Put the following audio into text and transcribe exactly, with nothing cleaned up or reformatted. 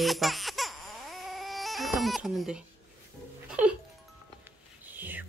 대박. 살짝 묻혔는데.